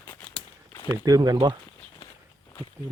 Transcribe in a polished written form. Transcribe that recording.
ได้ตื่มกันบ่